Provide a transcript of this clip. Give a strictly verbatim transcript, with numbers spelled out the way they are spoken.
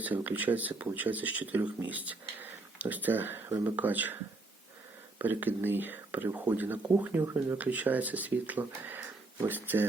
Виключається, виходить, з чотирьох місць. Ось це вимикач перекидний при вході на кухню, він виключається світло. Ось це.